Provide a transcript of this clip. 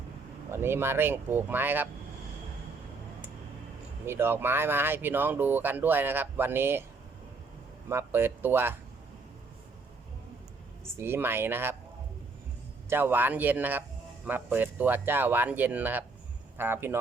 วันนี้มาเร่งปลูกไม้ครับ มีดอกไม้มาให้พี่น้องดูกันด้วยนะครับ วันนี้ มาเปิดตัว สีใหม่นะครับ เจ้าหวานเย็นนะครับ มาเปิดตัวเจ้าหวานเย็นนะครับ พาพี่น้อง